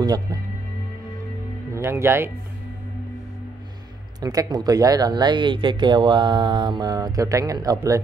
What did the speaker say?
Nhật này, nhăn giấy, anh cắt một tờ giấy rồi anh lấy cái keo mà keo trắng anh ập lên.